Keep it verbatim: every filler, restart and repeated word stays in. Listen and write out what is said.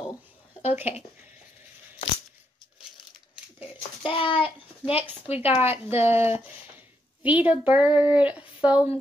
Okay. There's that. Next, we got the Vita Bird foam.